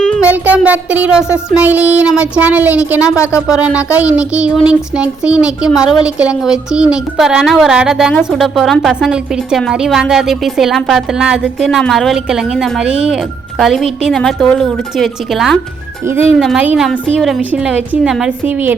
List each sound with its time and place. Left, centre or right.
0.0 s music: centre
1.5 s a woman's voice: centre